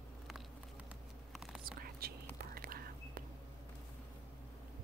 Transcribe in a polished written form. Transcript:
Scratchy burlap.